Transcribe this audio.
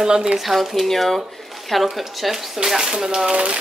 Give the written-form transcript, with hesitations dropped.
I love these jalapeno kettle cooked chips, so we got some of those.